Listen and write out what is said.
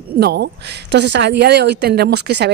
No. Entonces, a día de hoy tendremos que saber.